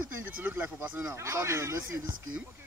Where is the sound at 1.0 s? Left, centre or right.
Right.